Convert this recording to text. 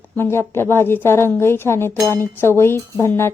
म्हणजे आपल्या भाजीचा रंगही छान येतो आणि चवही भन्नाट.